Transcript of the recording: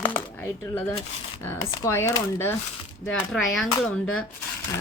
ആയിട്ടുള്ളത്, സ്ക്വയർ ഉണ്ട്, ട്രയാങ്കിൾ ഉണ്ട്.